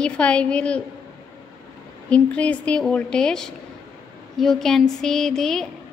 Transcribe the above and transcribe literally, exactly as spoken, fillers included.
If I will increase the voltage, you can see the